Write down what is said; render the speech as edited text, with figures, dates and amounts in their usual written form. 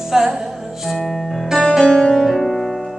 Fast.